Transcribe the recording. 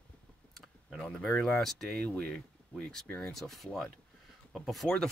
And on the very last day, we experience a flood. But before the